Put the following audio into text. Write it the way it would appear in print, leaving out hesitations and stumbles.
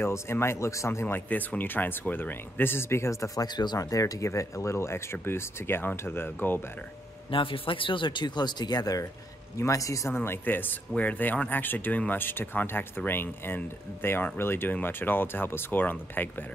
It might look something like this when you try and score the ring. This is because the Flexwheels aren't there to give it a little extra boost to get onto the goal better. Now, if your flex wheels are too close together, you might see something like this, where they aren't actually doing much to contact the ring, and they aren't really doing much at all to help us score on the peg better.